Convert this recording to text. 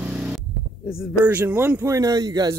This is version 1.0. You guys